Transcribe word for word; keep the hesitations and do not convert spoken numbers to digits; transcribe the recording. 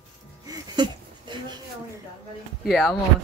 Can you let me know when you're done, buddy? Yeah, I'm almost.